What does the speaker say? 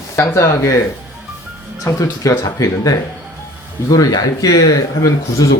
짱짱하게 창틀 두께가 잡혀 있는데 이거를 얇게 하면 구조적으로.